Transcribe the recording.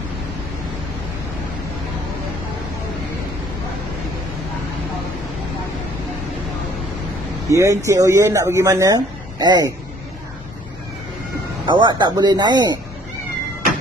Ya, Encik Oyen nak pergi mana? Eh. Awak tak boleh naik.